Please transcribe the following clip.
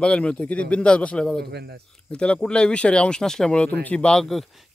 बघायला मिळतो किती बिंदास बसलाय बघा तो. बिनधास्त. त्याला कुठलाही विषारी अंश नसल्यामुळं तुमची बाग.